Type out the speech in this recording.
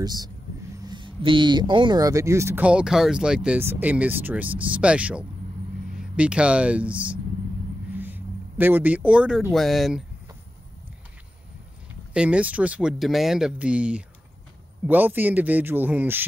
The owner of it used to call cars like this a mistress special because they would be ordered when a mistress would demand of the wealthy individual whom